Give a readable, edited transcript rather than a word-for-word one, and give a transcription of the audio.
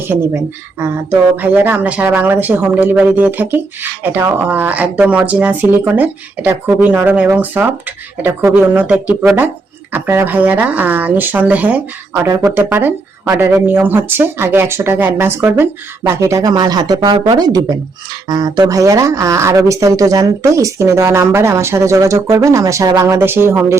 দেখে নেবেন। তো ভাইয়ারা, আমরা সারা বাংলাদেশে হোম ডেলিভারি দিয়ে থাকি। এটা একদম অরিজিনাল সিলিকনের, এটা খুবই নরম এবং সফট, এটা খুবই উন্নত একটি প্রোডাক্ট। আপনারা ভাইয়ারা নিঃসন্দেহে অর্ডার করতে পারেন। অর্ডারের নিয়ম হচ্ছে আগে 100 টাকা অ্যাডভান্স করবেন, বাকি টাকা মাল হাতে পাওয়ার পরে দিবেন। তো ভাইয়ারা, আরো বিস্তারিত জানতে স্ক্রিনে দেওয়া নাম্বারে আমার সাথে যোগাযোগ করবেন। আমরা সারা বাংলাদেশেই হোম